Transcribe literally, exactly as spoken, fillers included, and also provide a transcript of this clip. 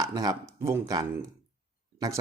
นะครับวงการ นัก